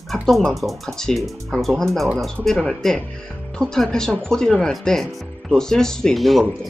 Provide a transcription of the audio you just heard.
합동방송 같이 방송한다거나 소개를 할 때 토탈 패션 코디를 할 때 또 쓸 수도 있는 거기 때문에.